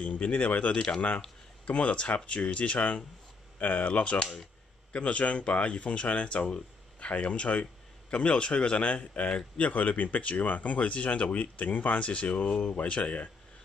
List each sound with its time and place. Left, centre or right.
0.0 s speech: left
1.7 s speech: left
11.5 s speech: left
12.0 s speech: left